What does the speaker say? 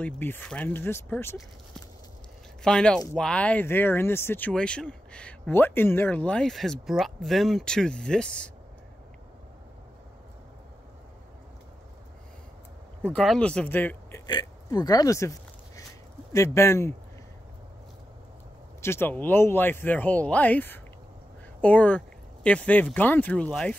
Befriend this person. Find out why they are in this situation. What in their life has brought them to this. Regardless if they've been just a low life their whole life, or if they've gone through life.